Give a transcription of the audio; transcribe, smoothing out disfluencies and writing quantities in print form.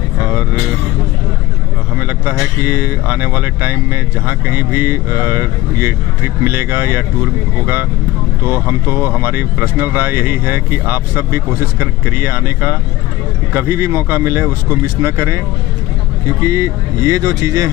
और हमें लगता है कि आने वाले टाइम में जहाँ कहीं भी ये ट्रिप मिलेगा या टूर होगा तो हम तो हमारी पर्सनल राय यही है कि आप सब भी कोशिश करिए आने का, कभी भी मौका मिले उसको मिस न करें, क्योंकि ये जो चीज़ें।